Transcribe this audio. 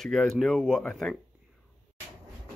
You guys know what I think.